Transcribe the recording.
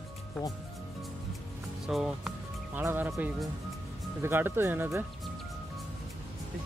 போவோம். ஸோ மழை வேறு பெய்யுது. இதுக்கு அடுத்தது என்னது?